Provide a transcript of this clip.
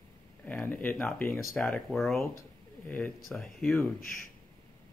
And it not being a static world, it's a huge